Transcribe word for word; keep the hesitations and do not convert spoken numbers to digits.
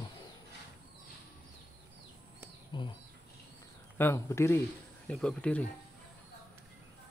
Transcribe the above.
Hmm. Bang, berdiri. Coba berdiri.